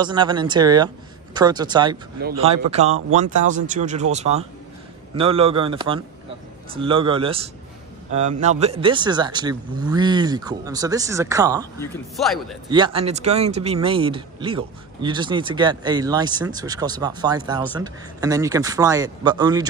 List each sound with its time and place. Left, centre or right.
0.0 s speech: centre
11.8 s speech: centre
12.6 s speech: centre